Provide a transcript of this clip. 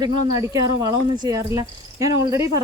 കാര്യങ്ങളൊന്നും അടിക്കാറോ വളമൊന്നും ചെയ്യാറില്ല. ഞാൻ ഓൾറെഡി.